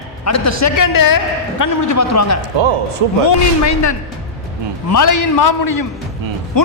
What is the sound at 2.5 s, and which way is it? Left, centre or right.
Speech, right.